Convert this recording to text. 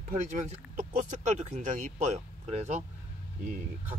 이파리지만 또 꽃 색깔도 굉장히 이뻐요. 그래서 이 각